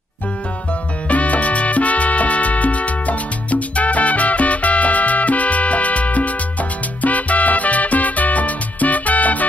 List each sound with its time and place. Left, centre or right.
1.0 s music: left